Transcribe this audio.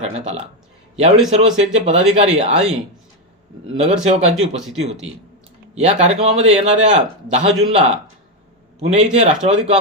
करण्यात आला. यावेळी सर्व सेलचे पदाधिकारी आणि नगरसेवकांची उपस्थिती होती. या कार्यक्रमामध्ये येणाऱ्या 10 जूनला पुणे इथे राष्ट्रवादी.